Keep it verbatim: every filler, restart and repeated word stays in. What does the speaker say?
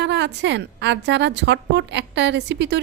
যারা আছেন আর যারা ঝটপট একটা রেসিপি তৈরি।